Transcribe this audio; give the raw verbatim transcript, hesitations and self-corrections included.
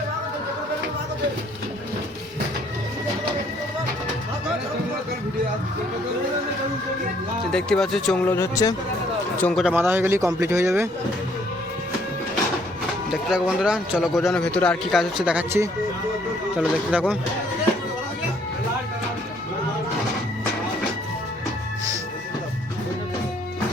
দেখতে পাচ্ছ চোঙ লোড হচ্ছে, চৌকোটা বাঁধা হয়ে গেলেই কমপ্লিট হয়ে যাবে। দেখতে থাকো বন্ধুরা, চলো গোডাউনের ভেতরে আর কি কাজ হচ্ছে দেখাচ্ছি, চলো দেখতে থাকো।